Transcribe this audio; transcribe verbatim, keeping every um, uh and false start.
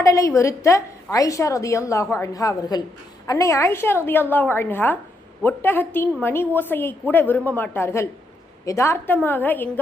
பாடலை வெறுத்த ஆயிஷா ரதியல்லாஹு அன்ஹா அவர்கள். அன்னை ஆயிஷா ரதியல்லாஹு அன்ஹா ஒட்டகத்தின் மணி ஓசையை கூட விரும்ப மாட்டார்கள். யதார்த்தமாக எங்க.